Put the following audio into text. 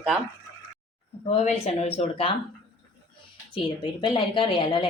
അപ്പോൾ വെളിച്ചെണ്ണ ഒഴിച്ച് കൊടുക്കാം. ചീരപ്പേരി ഇപ്പം എല്ലാവർക്കും അറിയാമല്ലോ അല്ലേ?